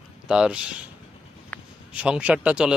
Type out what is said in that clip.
তার সংসারটা চলে।